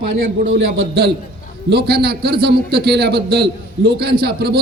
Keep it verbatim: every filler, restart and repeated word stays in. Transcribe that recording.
पाण्यात बुडवल्याबद्दल, लोकांना कर्जमुक्त केल्याबद्दल, लोकांच्या प्रबोध.